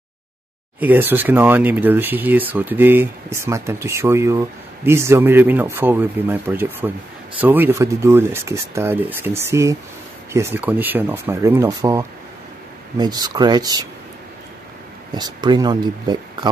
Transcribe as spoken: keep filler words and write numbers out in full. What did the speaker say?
Hey guys, what's going on? B W C here. So today it's my time to show you this Xiaomi Redmi Note four will be my project phone. So without further ado, let's get started. As you can see, here's the condition of my Redmi Note four. Major scratch, there's print on the back cover.